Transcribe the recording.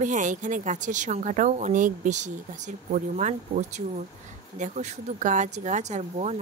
হ্যাঁ, এখানে গাছের সংখ্যাটাও অনেক বেশি, গাছের পরিমাণ প্রচুর। দেখো শুধু গাছ গাছ আর বন।